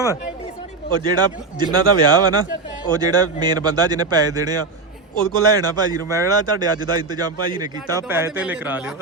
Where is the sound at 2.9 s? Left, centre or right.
Centre.